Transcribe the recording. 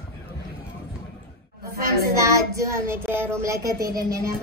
Friends, ഇതാ അജ്ജു വന്നിട്ട് റൂമിലേക്ക് എത്തിയിട്ടുണ്ട്.